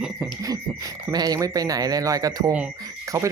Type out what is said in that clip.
แม่ยังไม่ไปไหนเลยลอยกระทงเขาไป